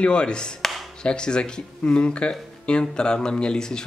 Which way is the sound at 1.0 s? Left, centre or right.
Left.